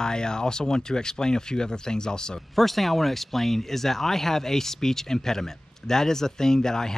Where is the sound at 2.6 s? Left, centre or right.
Centre.